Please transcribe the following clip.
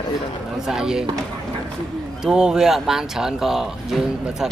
ដោយសារយើងទោះវាអត់បានច្រើនក៏យើងបើថា។